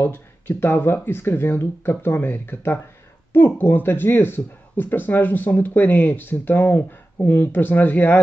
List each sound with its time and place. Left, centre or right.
0.0 s speech: left